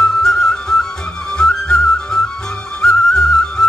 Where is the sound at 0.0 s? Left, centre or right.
Centre.